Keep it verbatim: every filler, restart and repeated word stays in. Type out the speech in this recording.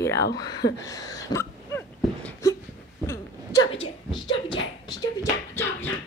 You know. Jumping jacks, jumping jacks, jumping jacks, jumping jacks.